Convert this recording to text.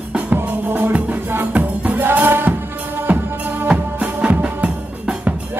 Como lucha popular.